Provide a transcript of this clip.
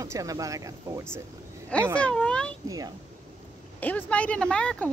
Don't tell nobody I got a Ford sitting. That's all right. Yeah. It was made in America.